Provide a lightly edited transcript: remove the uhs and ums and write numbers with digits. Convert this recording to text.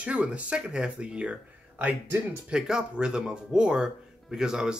2 in the second half of the year, I didn't pick up Rhythm of War because I was